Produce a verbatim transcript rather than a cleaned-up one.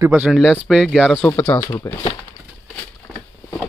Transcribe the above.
Percent less पे ग्यारह सौ पचास रुपये।